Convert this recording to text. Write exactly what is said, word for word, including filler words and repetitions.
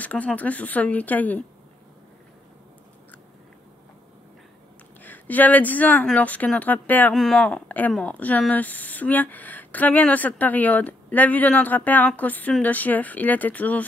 Se concentrer sur ce vieux cahier. J'avais dix ans lorsque notre père mort est mort. Je me souviens très bien de cette période. La vue de notre père en costume de chef, il était toujours